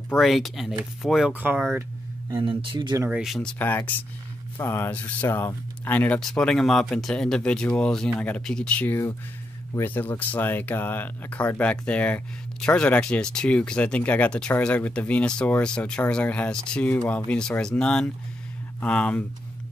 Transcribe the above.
Break and a foil card, and then two Generations packs. So I ended up splitting them up into individuals. You know, I got a Pikachu with, it looks like, a card back there. The Charizard actually has two, because I think I got the Charizard with the Venusaur, so Charizard has two while Venusaur has none.